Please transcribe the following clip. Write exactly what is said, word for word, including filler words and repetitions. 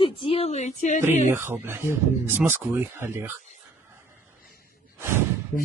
Делаете, Олег? Приехал, блядь. С Москвы, Олег.